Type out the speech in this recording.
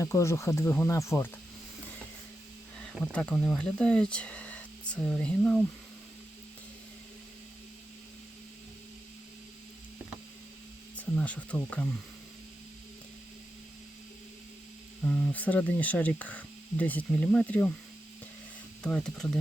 Кожуха двигуна Ford. От так вони виглядають. Це оригінал. Це наша втулка. Всередині шарик 10 мм. Давайте продивимося.